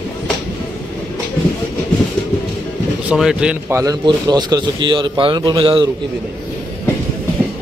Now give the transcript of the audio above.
दोस्तों हमारी train Palanpur cross कर चुकी है और पालनपुर में ज़्यादा रुकी भी नहीं।